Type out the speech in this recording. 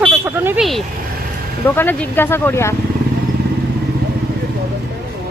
ছোট ছোট নিবি? দোকানে জিজ্ঞাসা করি আর।